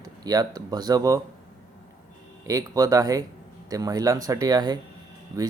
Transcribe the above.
यात भजब एक पद आहे, ते महिलांसाठी आहे.